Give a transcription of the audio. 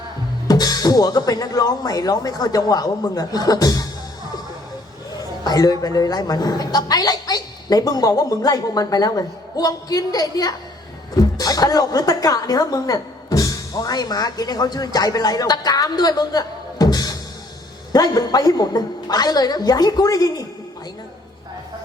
ผัวก็เป็นนักร้องใหม่ร้องไม่เข้าจังหวะว่ามึงอะ ไปเลยไปเลยไล่มัน ไม่ต้องไปเลยไป ไหนมึงบอกว่ามึงไล่พวกมันไปแล้วไง ห่วงกินเด็กเนี่ย ตลกหรือตะกะเนี่ยฮะมึงเนี่ย เขาให้หมากินให้เขาชื่นใจเป็นไรแล้ว ตะกามด้วยมึงอะ ไล่มันไปให้หมดนะ ไปเลยนะ อย่าให้กูได้ยินอีก ไปนะ